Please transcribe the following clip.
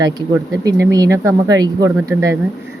ഉണ്ടാക്കി കൊടുത്ത്. പിന്നെ മീനൊക്കെ അമ്മ കഴുകി കൊടുത്തിട്ടുണ്ടായിരുന്നു.